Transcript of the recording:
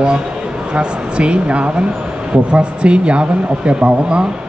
Vor fast 10 Jahren auf der Bauma.